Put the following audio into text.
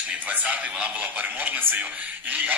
20-й вона була переможницею. І я